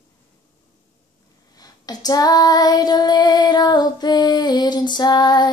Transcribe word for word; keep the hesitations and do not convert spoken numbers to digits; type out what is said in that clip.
I died a little bit inside.